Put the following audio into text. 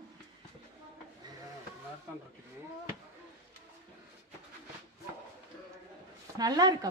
நல்லா இருக்கா?